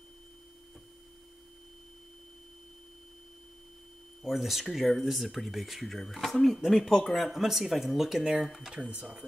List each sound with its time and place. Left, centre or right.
4.2 s speech: centre